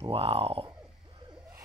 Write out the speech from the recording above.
Wow.